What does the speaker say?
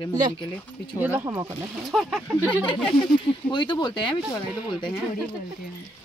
Mummy के लिए पिछोड़ा। वही तो बोलते हैं, पिछोड़ा ही तो बोलते हैं। बोलते हैं।